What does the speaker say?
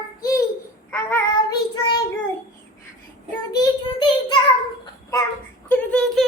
কি।